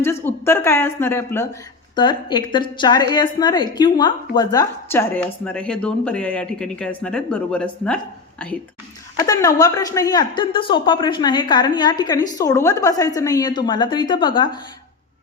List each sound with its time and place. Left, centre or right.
0.0 s a woman's voice: centre
9.1 s a woman's voice: centre